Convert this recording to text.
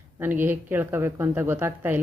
ನನಗೆ ಹೇಗೆ ಕೇಳ್ಕೋಬೇಕು ಅಂತ ಗೊತ್ತಾಗ್ತಾ ಇಲ್ಲ.